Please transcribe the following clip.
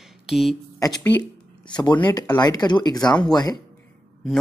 कि HP subordinate allied का जो एग्ज़ाम हुआ है।